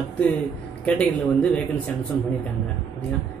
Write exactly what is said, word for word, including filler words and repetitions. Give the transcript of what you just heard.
பத்து கேட்டகரியில் வந்து வேகன்சி அனௌன்ஸ்மெண்ட் பண்ணியிருக்காங்க. பார்த்தீங்கன்னா.